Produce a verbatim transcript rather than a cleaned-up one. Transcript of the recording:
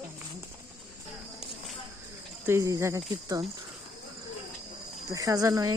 তো এই যে জায়গা কীর্তন তো সাজানো হয়ে।